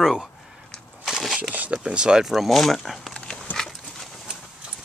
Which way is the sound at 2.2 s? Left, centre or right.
Centre.